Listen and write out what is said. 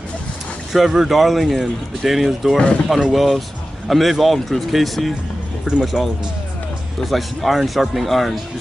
Trevor Darling and Danny Isdora, Hunter Wells. I mean, they've all improved. Casey, pretty much all of them. So it's like iron sharpening iron.